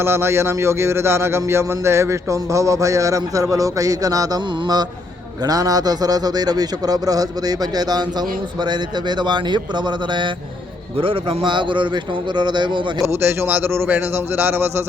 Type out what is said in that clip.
नयनं योगिविरदानगम्यं वन्दे विष्णुं भवभयहरं सर्वलोकैकनाथं. गणानाथ सरस्वती रवि शुक्र बृहस्पती पंचयतां संस्मरे नित्यवेदवाणी प्रवर्तते. गुरुर्ब्रह्मा गुरुर्विष्णु गुरुर्दैवो महेश्वरः. भूतेषु मातृरूपेण संस्थिता. नमस्ते.